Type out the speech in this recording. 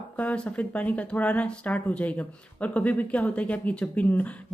आपका सफ़ेद पानी का थोड़ा आना स्टार्ट हो जाएगा। और कभी भी क्या होता है कि आपकी जब भी